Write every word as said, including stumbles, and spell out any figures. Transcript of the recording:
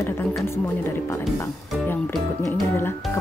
Datangkan semuanya dari Palembang. Yang berikutnya ini adalah.